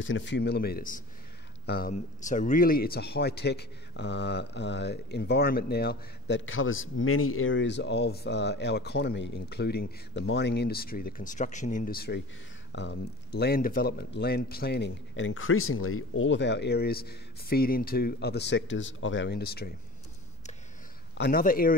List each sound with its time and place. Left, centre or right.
0.0 s a man's voice: left
21.2 s speech: left